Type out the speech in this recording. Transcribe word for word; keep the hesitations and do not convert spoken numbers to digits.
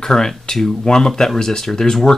Current to warm up that resistor. There's work.